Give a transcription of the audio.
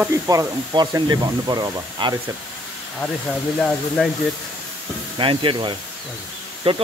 कति पर्सेन्टले भन्नु पऱ्यो अब आरएसएफ? आरएस हामीले आज 98। 98 भयो। टोटल।